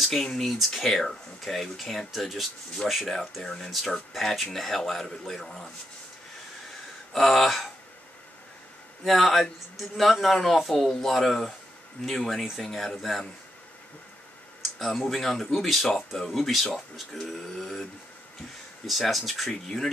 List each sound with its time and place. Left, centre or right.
0.0 s a man's voice: centre
3.4 s speech: centre
4.1 s speech: centre
7.1 s a man's voice: centre
9.0 s a man's voice: centre
14.6 s a man's voice: centre
18.9 s a man's voice: centre